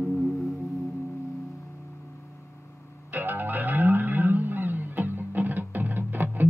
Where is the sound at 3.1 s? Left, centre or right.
Right.